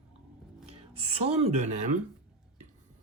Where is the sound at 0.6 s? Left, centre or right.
Right.